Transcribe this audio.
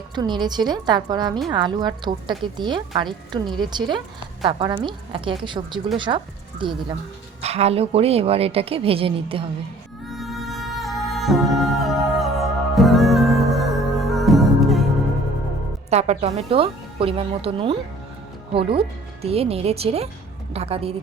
একটু নেড়ে চেড়ে তারপর আমি আলু আর থোরটাকে দিয়ে আর একটু নেড়ে চেড়ে তারপর আমি একে একে সবজিগুলো সব দিয়ে দিলাম। ভালো করে এবার এটাকে ভেজে নিতে হবে। তারপর টমেটো, পরিমাণ মতো নুন, হলুদ দিয়ে নেড়ে চেড়ে ঢাকা দিয়ে দিতে।